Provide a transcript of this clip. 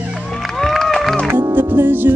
At the pleasure.